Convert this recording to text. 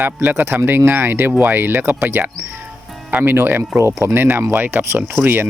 ครับแล้วก็ทำได้ง่ายได้ไวและก็ประหยัด อะมิโนแอมโกรผมแนะนำไว้กับสวนทุเรียน